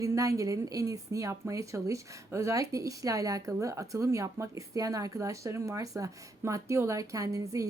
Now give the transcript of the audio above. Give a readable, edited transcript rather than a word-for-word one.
Elinden gelenin en iyisini yapmaya çalış. Özellikle işle alakalı atılım yapmak isteyen arkadaşlarım varsa maddi olarak kendinizi